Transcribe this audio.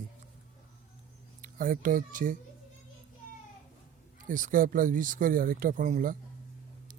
আরেকটা হচ্ছে এ square plus B স্কোয়ারের আরেকটা ফর্মুলা।